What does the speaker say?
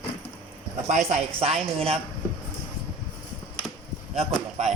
ต่อไปใส่ซ้ายมือนะครับ แล้วกดลงไป